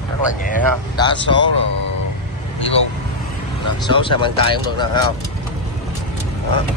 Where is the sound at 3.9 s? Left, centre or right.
Centre.